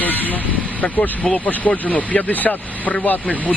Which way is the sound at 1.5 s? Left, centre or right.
Left.